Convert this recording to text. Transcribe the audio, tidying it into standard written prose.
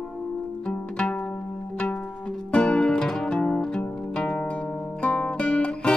(no speech)